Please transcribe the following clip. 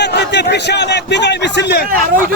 নেতৃত্বে বিশাল এক বিজয় মিছিল।